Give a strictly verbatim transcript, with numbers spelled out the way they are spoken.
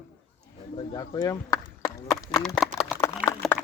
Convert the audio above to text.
Добре, дякуємо. Молодці.